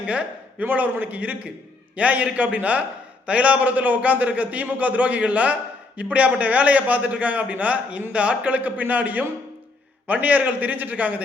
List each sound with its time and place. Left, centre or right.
0.0 s a man's voice: right
0.6 s a man's voice: right